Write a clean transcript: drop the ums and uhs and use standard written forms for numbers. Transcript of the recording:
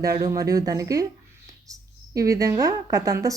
మరియు దానికి ఈ విధంగా కథ అంతా.